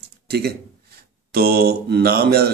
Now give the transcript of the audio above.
ठीक है, तो नाम याद।